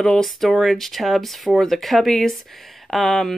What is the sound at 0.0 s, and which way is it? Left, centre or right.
Speech, centre.